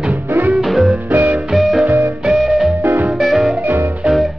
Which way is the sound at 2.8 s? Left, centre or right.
Right.